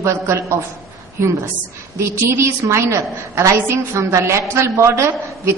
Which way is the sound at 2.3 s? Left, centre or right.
Right.